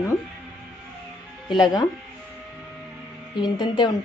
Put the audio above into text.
ఇలాగా ఇవి ఇంతంతే.